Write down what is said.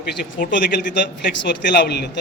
Photo देखील तिथं फ्लेक्सवरती लावलेले आहेत.